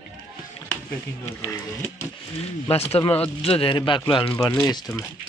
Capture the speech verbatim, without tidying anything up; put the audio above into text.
Packing गर्छ। वास्तवमा अझ धेरै बाक्लो हाल्नुपर्ने यस्तोमा।